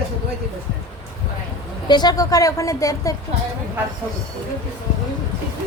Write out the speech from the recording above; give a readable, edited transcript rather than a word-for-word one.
Pressure কুকারে ওখানে দেন তো একটু।